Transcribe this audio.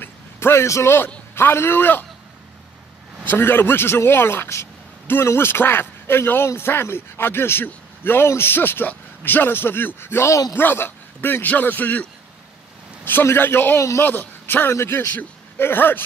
Praise the Lord. Hallelujah. Some of you got witches and warlocks doing the witchcraft in your own family against you. Your own sister jealous of you. Your own brother being jealous of you. Some of you got your own mother turned against you. It hurts.